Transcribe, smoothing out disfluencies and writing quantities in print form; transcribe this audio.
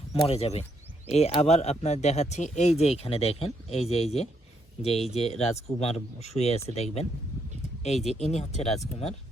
মরে যাবে। এই আবার আপনার দেখাচ্ছি, এই যে এখানে দেখেন, এই যে রাজকুমার শুয়ে আছে দেখবেন, এই যে ইনি হচ্ছে রাজকুমার।